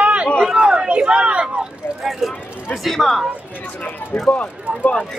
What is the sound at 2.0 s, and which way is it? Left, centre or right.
Speech, centre.